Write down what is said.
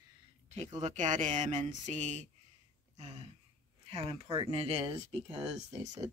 Take a look at him and see how important it is, because they said